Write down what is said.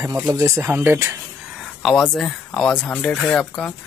मतलब जैसे 100 आवाज़ है, आवाज़ 100 है आपका।